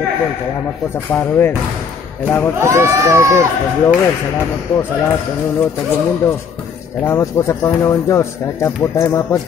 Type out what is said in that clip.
Salamat po sa follower. Salamat po sa subscriber, sa blower. Salamat po sa lahat nanonood sa buong mundo. Salamat po sa Panginoon Diyos. Kahit saan po tayo.